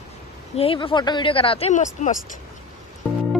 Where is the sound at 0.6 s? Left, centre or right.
Centre.